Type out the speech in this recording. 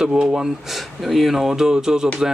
001, you know, those of them.